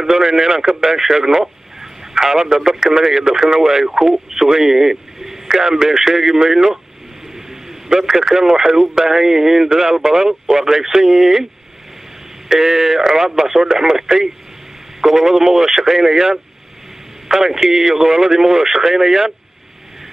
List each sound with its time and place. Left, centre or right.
0.0 s speech: centre
0.8 s radio: centre
2.4 s speech: centre
3.5 s speech: centre
8.1 s speech: right
12.4 s speech: centre